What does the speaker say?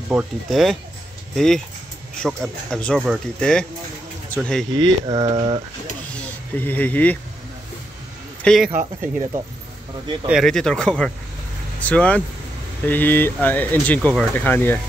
Board tih te, hei shock absorber tih te, chuan hei hi kha ka theihnghilh leh tawh. Radiator cover, chuan hei hi engine cover te kha ania.